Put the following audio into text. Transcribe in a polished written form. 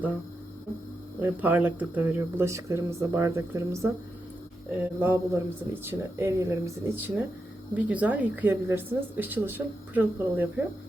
Da parlaklık da veriyor. Bulaşıklarımıza, bardaklarımıza, lavabolarımızın içine, evyelerimizin içine bir güzel yıkayabilirsiniz. Işıl ışıl pırıl pırıl yapıyor.